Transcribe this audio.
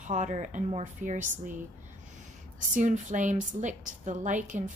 Hotter and more fiercely. Soon flames licked the lichened